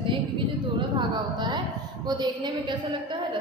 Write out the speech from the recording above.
हैं, क्योंकि जो दोरा धागा होता है वो देखने में कैसा लगता है?